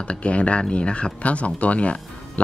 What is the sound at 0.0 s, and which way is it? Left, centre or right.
Speech, left.